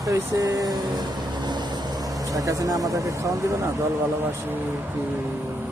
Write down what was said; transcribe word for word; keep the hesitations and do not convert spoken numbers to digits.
হয়েছে, শেখ হাসিনা আমাদেরকে খাওয়ান দিবে না, দল ভালোবাসি কি।